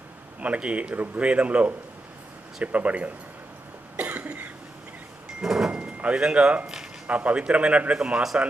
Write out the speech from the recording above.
మనకి ఋగ్వేదంలో చెప్పబడి ఉంది. ఆ విధంగా ఆ పవిత్రమైనటువంటి మాసాన్ని.